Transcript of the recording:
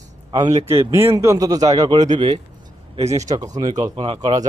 আওয়ামী লীগকে বিএনপি অন্তত জায়গা করে দিবে, এই জিনিসটা কখনোই কল্পনা করা যায়।